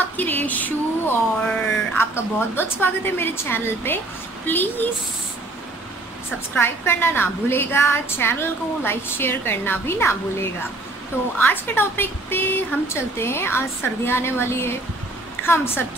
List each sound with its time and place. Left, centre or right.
0.0 s a sound: centre
2.0 s a woman's voice: centre
6.5 s a woman's voice: centre